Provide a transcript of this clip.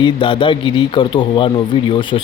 દાદાગીરી કરતો હોવાનો વિડીયો.